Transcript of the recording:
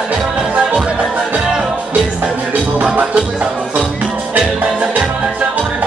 Y este es mi ritmo guapachoso y sabrosón. El mensajero del sabor.